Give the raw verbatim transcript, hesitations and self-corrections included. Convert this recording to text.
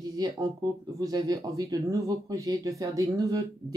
Disais, en couple, vous avez envie de nouveaux projets, de faire des nouveaux,